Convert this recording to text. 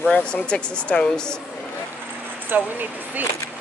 Grab some Texas toast. So we need to see.